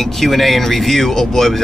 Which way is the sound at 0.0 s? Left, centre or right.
Centre.